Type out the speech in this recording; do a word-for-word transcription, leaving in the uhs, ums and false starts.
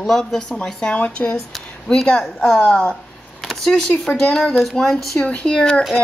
Love this on my sandwiches. We got uh, sushi for dinner. There's one, two here.